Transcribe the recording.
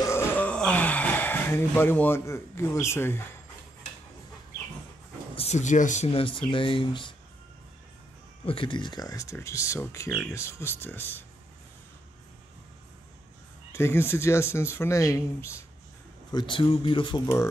Anybody want to give us a suggestion as to names? Look at these guys. They're just so curious. What's this? Taking suggestions for names for two beautiful birds.